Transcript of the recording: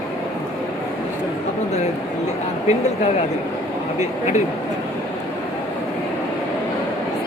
அப்புறம் இந்த பெண்களுக்காக அது அப்படியே.